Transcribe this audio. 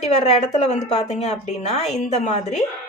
வர்ற இடத்துல வந்து பார்த்தீங்க அப்படின்னா இந்த மாதிரி.